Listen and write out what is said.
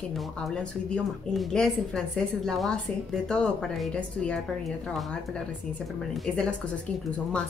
Que no hablan su idioma. El inglés, el francés es la base de todo para ir a estudiar, para venir a trabajar, para la residencia permanente. Es de las cosas que incluso más